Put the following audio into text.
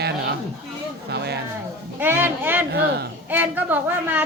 นเหรอ สาวแอน แอนแอนเออแอนก็บอกว่ามา